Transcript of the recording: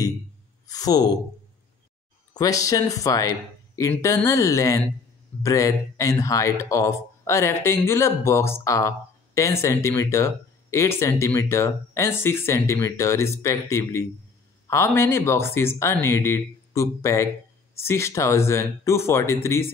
4. Question 5. Internal length, breadth and height of a rectangular box are 10 cm, 8 cm and 6 cm respectively. How many boxes are needed to pack 6243